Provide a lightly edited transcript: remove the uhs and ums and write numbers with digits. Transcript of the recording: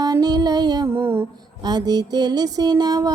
నిలయము అది తెలిసిన.